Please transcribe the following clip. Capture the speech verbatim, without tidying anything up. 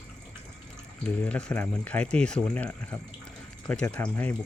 หรือลักษณะเหมือนคล้ายตี้ศูนย์เนี่ยนะครับ ก็จะทำให้บุ